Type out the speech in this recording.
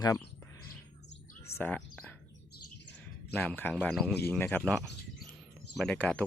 ครับ สระ น้ำข้างบ้านน้องอุ๋งอิงนะครับเนาะ บรรยากาศ